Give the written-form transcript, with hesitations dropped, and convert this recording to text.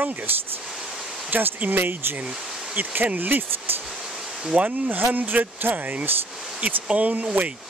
Strongest. Just imagine, it can lift 100 times its own weight.